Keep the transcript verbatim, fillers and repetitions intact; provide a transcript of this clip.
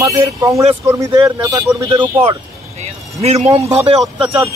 আমাদের কংগ্রেস কর্মীদের, নেতাকর্মীদের উপর নির্মমভাবে অত্যাচার।